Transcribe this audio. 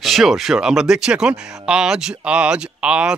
Sure sure, আমরা দেখছি এখন আজ আজ।